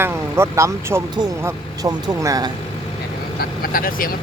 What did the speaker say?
นั่งรถดำชมทุ่งครับ ชมทุ่งนา เนี่ยมันตัดแล้วเสียงมัน